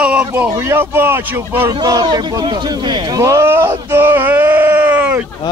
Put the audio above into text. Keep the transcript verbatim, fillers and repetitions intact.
Слава Богу, я бачу поркати банду геть!